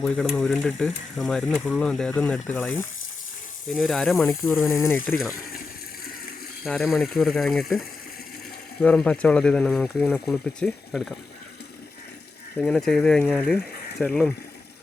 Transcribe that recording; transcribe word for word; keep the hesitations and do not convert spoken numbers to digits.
പോയി കിടന്ന് ഉരുണ്ടിട്ട് ആ മരുന്ന് ഫുള്ളും ദേഹത്തു നിന്ന് എടുത്ത് കളയും. പിന്നെ ഒരു അരമണിക്കൂർ ഇവനെ ഇങ്ങനെ ഇട്ടിരിക്കണം. അരമണിക്കൂർ കഴിഞ്ഞിട്ട് വെറും പച്ചവെള്ളത്തിൽ തന്നെ നമുക്ക് ഇങ്ങനെ കുളിപ്പിച്ച് എടുക്കാം. ഇങ്ങനെ ചെയ്ത് കഴിഞ്ഞാൽ ചെള്ളും.